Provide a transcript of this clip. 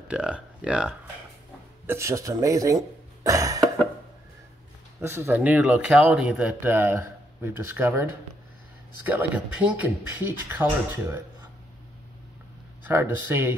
Yeah, it's just amazing. This is a new locality that we've discovered. It's got like a pink and peach color to it. It's hard to see.